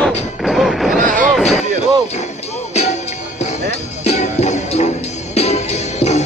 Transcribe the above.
Vai lá, Rafa, vira.